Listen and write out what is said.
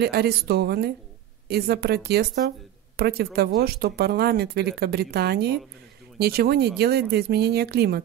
Арестованы из-за протестов против того, что парламент Великобритании ничего не делает для изменения климата.